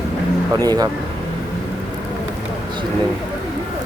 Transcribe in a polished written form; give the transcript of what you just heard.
เท่านี้ครับ ชิ้นหนึ่ง